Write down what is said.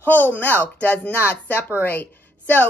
Whole milk does not separate. So